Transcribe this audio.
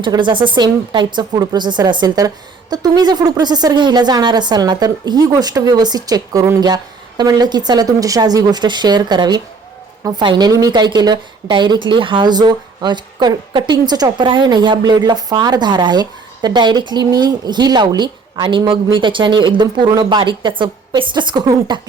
तुमच्याकडे जसं सेम टाईपचं फूड प्रोसेसर असेल तर. तर तुम्ही जर फूड प्रोसेसर घ्यायला जाणार असाल ना, तर ही गोष्ट व्यवस्थित चेक करून घ्या. तर म्हणलं की चला, तुमच्याशी आज ही गोष्ट शेअर करावी. फायनली मी काय केलं, डायरेक्टली हा जो कटिंगचा चॉपर आहे ना, ह्या ब्लेडला फार धार आहे, तर डायरेक्टली मी ही लावली आणि मग मी त्याच्याने एकदम पूर्ण बारीक त्याचं पेस्टच करून टाकलं.